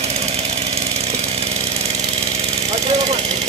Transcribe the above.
(no speech)